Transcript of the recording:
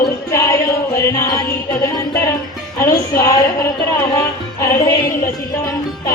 उच्चाय वर्णादि तदनन्तरम् अनुस्वार परतराः अर्धेन्दुलसितं.